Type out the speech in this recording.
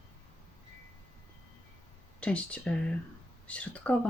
Część środkowa.